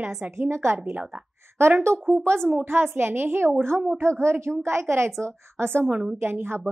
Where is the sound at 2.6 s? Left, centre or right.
Right.